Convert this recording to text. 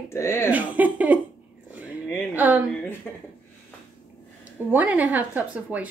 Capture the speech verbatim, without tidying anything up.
Damn. Um, one and a half cups of white.